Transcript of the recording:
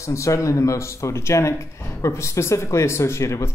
And certainly the most photogenic, were specifically associated with